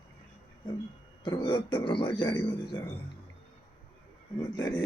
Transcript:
प्रभुदत्त ब्रह्मचारी होते त्यावेळेला. मग त्यांनी.